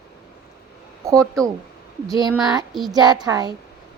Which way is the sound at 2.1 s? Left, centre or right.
Centre.